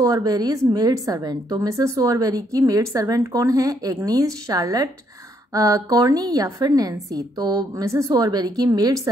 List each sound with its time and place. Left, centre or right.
0.0 s a woman's voice: right
7.8 s a woman's voice: right
8.1 s a woman's voice: right